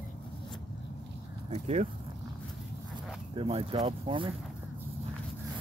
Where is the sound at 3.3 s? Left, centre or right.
Right.